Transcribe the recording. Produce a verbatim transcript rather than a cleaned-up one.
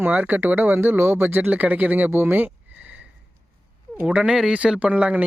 மார்க்கெட்டை விட வந்து லோ பட்ஜெட்டில் கிடைக்கிதுங்க பூமி. உடனே ரீசேல் பண்ணலாங்க.